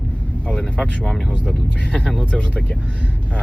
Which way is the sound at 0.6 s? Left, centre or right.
Left.